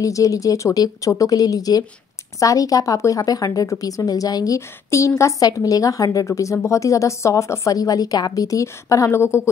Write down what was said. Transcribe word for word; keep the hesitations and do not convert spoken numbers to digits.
लीजिए लीजिए छोटे छोटों के लिए लीजिए, सारी कैप आपको यहाँ पे हंड्रेड रुपीज़ में मिल जाएंगी। तीन का सेट मिलेगा हंड्रेड रुपीज़ में। बहुत ही ज़्यादा सॉफ्ट और फरी वाली कैप भी थी, पर हम लोगों को।